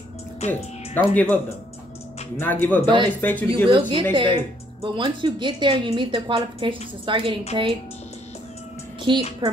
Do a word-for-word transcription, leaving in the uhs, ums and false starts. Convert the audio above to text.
Yeah. Don't give up though. Do not give up. Don't expect you to get rich the next there. day. But once you get there and you meet the qualifications to start getting paid, keep promoting.